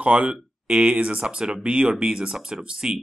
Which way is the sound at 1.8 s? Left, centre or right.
Right.